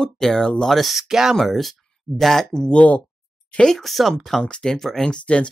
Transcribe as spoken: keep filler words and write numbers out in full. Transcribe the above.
There, a lot of scammers that will take some tungsten. For instance,